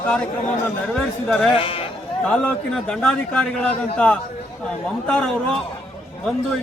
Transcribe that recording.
ಕಾರ್ಯಕ್ರಮವನ್ನು ನೆರವೇರಿಸಿದ್ದಾರೆ. ತಾಲೂಕಿನ ದಂಡಾಧಿಕಾರಿಗಳಾದಂಥ ಮಮತಾರವರು ಬಂದು.